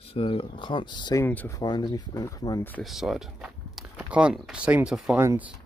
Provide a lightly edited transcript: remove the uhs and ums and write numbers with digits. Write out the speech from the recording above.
So I can't seem to find anything. Let me come around this side. I can't seem to find